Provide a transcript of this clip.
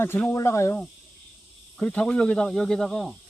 저는 올라가요. 그렇다고 여기다가.